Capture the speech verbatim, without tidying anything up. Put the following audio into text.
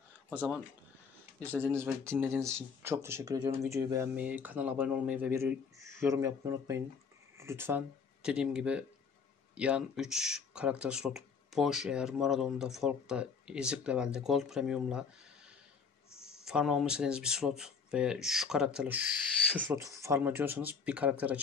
O zaman izlediğiniz ve dinlediğiniz için çok teşekkür ediyorum. Videoyu beğenmeyi, kanala abone olmayı ve bir yorum yapmayı unutmayın. Lütfen. Dediğim gibi yan üç karakter slot boş, eğer Moradon'da, Folk'ta, Ezik level'de, Gold Premium'la farmlamamı istediğiniz bir slot ve şu karakterle şu slotu farmla diyorsanız bir karakter açın.